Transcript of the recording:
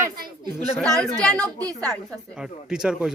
Science 10 অব্দি science আছে। আর teacher কয়জন?